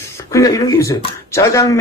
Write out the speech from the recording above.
그러니까 이런 게 있어요. 짜장면.